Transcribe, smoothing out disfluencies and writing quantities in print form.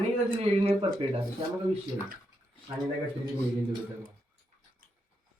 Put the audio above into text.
आणि परफेक्ट आहे, त्यामुळे काही विषय नाही. आणि त्या गटरीची नियोजन तेवढं.